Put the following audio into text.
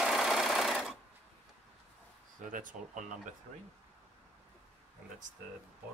So that's all on number 3, and that's the bottom.